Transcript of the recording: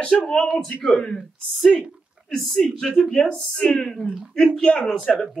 Chez moi, on dit que si, je dis bien si, une pierre lancée avec